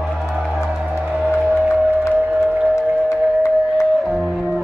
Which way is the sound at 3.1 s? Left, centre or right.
Left.